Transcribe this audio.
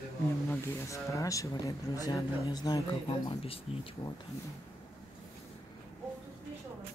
Мне многие спрашивали, друзья, но не знаю, как вам объяснить. Вот оно.